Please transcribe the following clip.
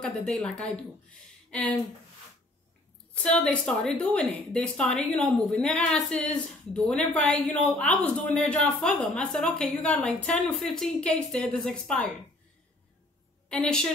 At the date like I do. And so they started doing it. They started, you know, moving their asses, doing it right. You know, I was doing their job for them. I said, okay, you got like 10 or 15 cakes there that's expired. And it should